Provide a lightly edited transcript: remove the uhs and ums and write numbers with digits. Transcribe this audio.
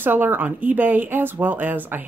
Seller on eBay, as well as I